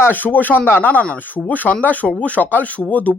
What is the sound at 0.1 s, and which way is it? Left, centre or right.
Speech, left.